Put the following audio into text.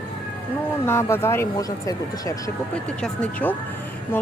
Ну, на базарі можна це дешевше купити. Часничок.